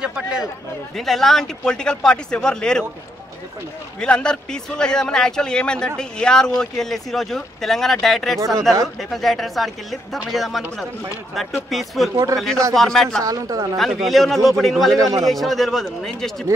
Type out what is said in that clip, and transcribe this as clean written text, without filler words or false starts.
చెప్పట్లేదు. దీంట్లో ఎలాంటి పొలిటికల్ పార్టీస్ ఎవరు లేరు. వీళ్ళందరూ పీస్ఫుల్గా చేద్దామని. యాక్చువల్ ఏమైందంటే ఏఆర్ఓకి వెళ్ళేసి రోజు తెలంగాణ డైరెక్టరేట్స్ అందరూ డిఫెన్స్ డైరెక్టరేట్స్ ఆడికి వెళ్ళి ధర్నా చేద్దాం అనుకున్నారు. That peaceful letter format. కానీ వీళ్ళేమన్నా లోపల ఇన్వాల్వ్ చేసారో తెలియదు. నేను జస్ట్.